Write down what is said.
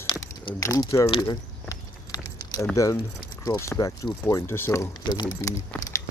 and Bull Terrier, and then cross back to a pointer. So that would be